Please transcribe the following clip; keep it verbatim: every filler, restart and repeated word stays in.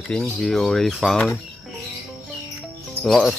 Think we already found a lot of.